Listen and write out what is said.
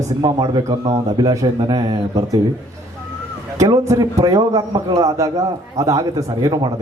Cinema ಮಾಡಬೇಕು ಅನ್ನೋ ಒಂದು ಅಭಿಲಾಷೆಯಿಂದನೇ ಬರ್ತೀವಿ. ಕೆಲವೊಂದ್ಸರಿ ಪ್ರಯೋಗಾತ್ಮಕಗಳಾದಾಗ ಅದಾಗುತ್ತೆ ಸರ್, ಏನು ಮಾಡೋದು.